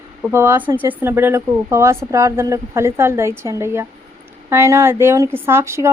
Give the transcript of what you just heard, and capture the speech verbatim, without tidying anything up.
ఉపవాసం చేస్తున్న బిడ్డలకు ఉపవాస ప్రార్థనలకు ఫలితాలు దయచేయండి అయ్యా. ఆయన దేవునికి సాక్షిగా.